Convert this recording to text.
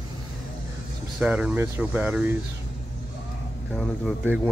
Some Saturn Mistral batteries. Down into a big one.